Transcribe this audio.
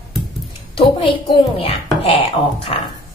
ทุบให้กุ้งเนี่ยแผ่ออกค่ะ